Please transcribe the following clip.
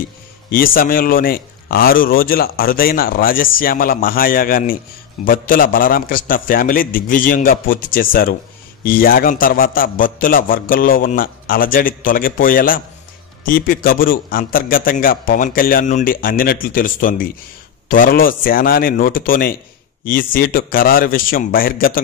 ఈ సమయంలోనే 6 రోజుల అరుదైన రాజశ్యామల మహాయాగాన్ని బత్తుల బలరామకృష్ణ ఫ్యామిలీ దిగ్విజయంగా పూర్తి చేశారు. ఈ యాగం తర్వాత బత్తుల వర్గంలో ఉన్న అలజడి తొలగిపోయేలా తీపి కబురు అంతర్గతంగా పవన్ కళ్యాణ్ నుండి అందినట్లు తెలుస్తోంది. త్వరలో సేనాని నోటితోనే ఈ సీటు ఖరారు విషయం బహిర్గతం.